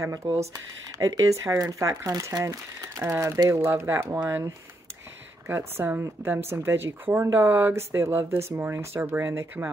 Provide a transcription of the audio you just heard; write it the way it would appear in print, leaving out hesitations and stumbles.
Chemicals. It is higher in fat content. They love that one. Got some veggie corn dogs. They love this Morningstar brand. They come out.